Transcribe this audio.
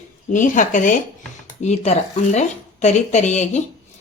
ನೀರು ಹಾಕದೆ ಈ ಥರ, ಅಂದರೆ ತರಿ ತರಿಯಾಗಿ.